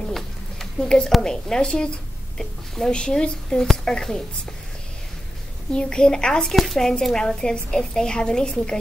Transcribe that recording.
Need. Sneakers only. No shoes, boots, or cleats. You can ask your friends and relatives if they have any sneakers.